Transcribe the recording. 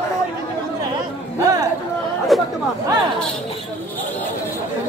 அது மட்டுமா?